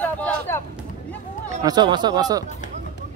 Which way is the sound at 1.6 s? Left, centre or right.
Centre.